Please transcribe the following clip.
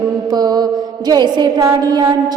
रूप. जैसे प्राणियांचे.